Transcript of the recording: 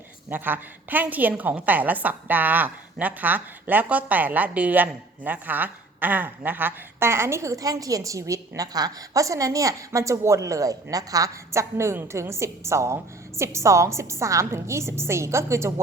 นะคะ แท่งเทียนของแต่ละสัปดาห์นะคะ แล้วก็แต่ละเดือนนะคะนะคะ แต่อันนี้คือแท่งเทียนชีวิตนะคะ เพราะฉะนั้นเนี่ยมันจะวนเลยนะคะ จาก 1 ถึง 12 12 13 ถึง 24 ก็คือจะวน